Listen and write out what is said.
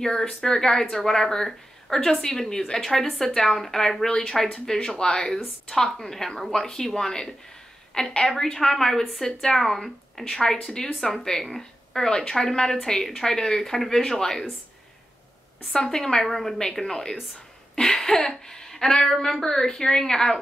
Your spirit guides or whatever, or just even music. I tried to sit down and I really tried to visualize talking to him or what he wanted. And every time I would sit down and try to do something, or like try to meditate, try to kind of visualize, something in my room would make a noise. And I remember hearing at